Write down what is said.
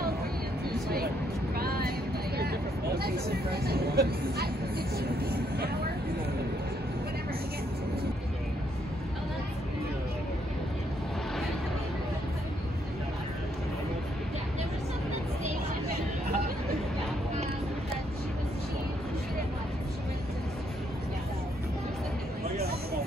Like drive, like. Yeah. It takes me an hour, whatever to get. Oh, that's. Yeah, there was something station that she didn't watch it. She went to the. Yeah. Oh yeah.